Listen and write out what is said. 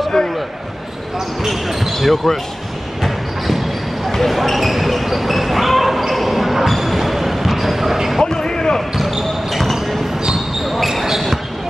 School at? Hillcrest. Hold your head up.